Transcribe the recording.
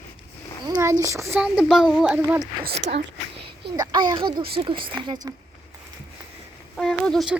Yəni Şükufənin də balaları var dostlar. İndi ayağa dursa göstərəcəm. Ayağa dursa.